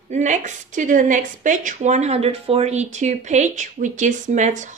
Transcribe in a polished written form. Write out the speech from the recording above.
Next to the next page, 142 page, which is Maths.